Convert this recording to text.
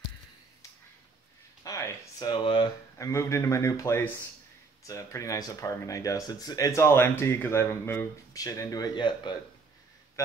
Hi, so I moved into my new place. It's a pretty nice apartment, I guess. It's all empty because I haven't moved shit into it yet, but